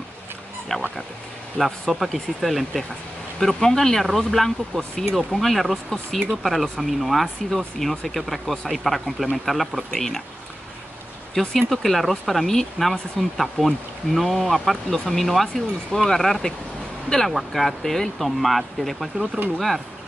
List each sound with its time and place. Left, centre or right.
0.7 s speech: centre
3.3 s speech: centre
11.3 s speech: centre